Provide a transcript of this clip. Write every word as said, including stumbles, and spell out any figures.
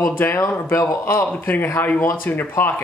Bevel down or bevel up depending on how you want to in your pocket.